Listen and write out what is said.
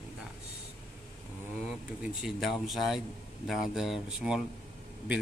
Oh, you can see downside the other small.